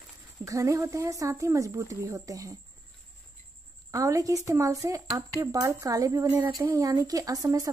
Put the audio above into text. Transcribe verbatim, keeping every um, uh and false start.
घने होते हैं, साथ ही मजबूत भी होते हैं। आंवले के इस्तेमाल से आपके बाल काले भी बने रहते हैं, यानी कि असमय।